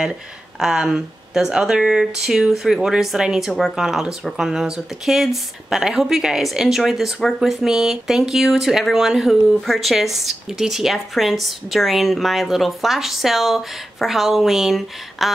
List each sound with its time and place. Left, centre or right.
0.0 s speech: centre